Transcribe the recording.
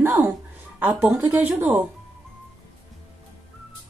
Não. A ponta que ajudou.